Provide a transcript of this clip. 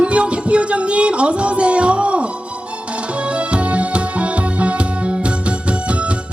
김미옥 해피요정님 어서오세요.